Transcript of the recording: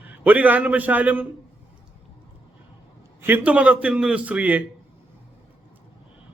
ഒരു കാരണവശാലും ഹിന്ദുമതത്തിൽ നിന്ന് സ്ത്രീയെ